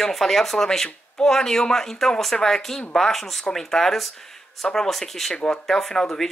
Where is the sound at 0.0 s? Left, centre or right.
Centre.